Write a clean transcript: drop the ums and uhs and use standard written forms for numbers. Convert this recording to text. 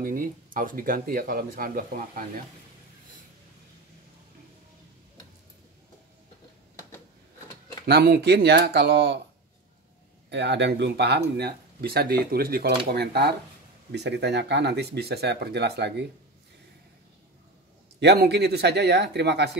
Ini harus diganti ya kalau misalnya udah kemakan ya. Nah mungkin ya kalau ya ada yang belum paham ya, bisa ditulis di kolom komentar, bisa ditanyakan, nanti bisa saya perjelas lagi. Ya mungkin itu saja ya, terima kasih.